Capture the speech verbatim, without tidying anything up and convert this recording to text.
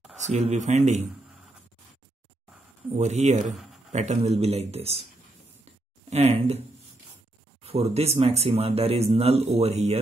So you will be finding over here pattern will be like this, and for this maxima there is null over here.